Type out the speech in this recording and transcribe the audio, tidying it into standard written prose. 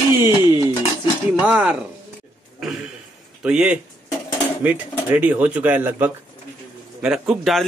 सीटी मार। तो ये मीट रेडी हो चुका है लगभग। मेरा कुक डार्लिंग।